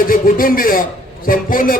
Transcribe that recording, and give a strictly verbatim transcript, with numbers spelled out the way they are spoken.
कुटुंबीय संपूर्ण.